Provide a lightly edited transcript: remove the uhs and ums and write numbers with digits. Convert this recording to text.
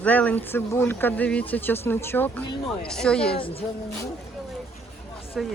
Зелень, цибулька, дивіться, чесночок. Все є. Все є.